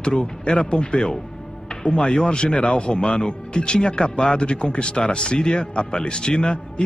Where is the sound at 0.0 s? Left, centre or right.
Left.